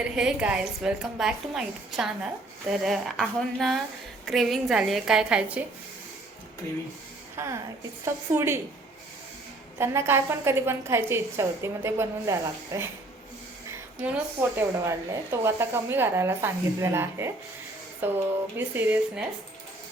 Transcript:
Hey guys, welcome back to my YouTube channel. तर आहोंना craving झाली आहे काय खायची? क्रेविंग. हां, it's a foodie. त्यांना काय पण कधी पण खायची इच्छा होती, मग ते बनवून द्यायला लागतंय, म्हणूनच पोट एवढं वाढलं आहे. तो आता कमी करायला सांगितलेला आहे. So be seriousness.